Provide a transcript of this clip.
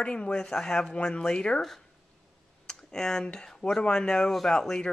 Starting with, I have 1 liter, and what do I know about liter?